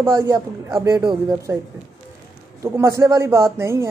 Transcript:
बाद ये अपडेट होगी वेबसाइट पे, तो कोई मसले वाली बात नहीं है।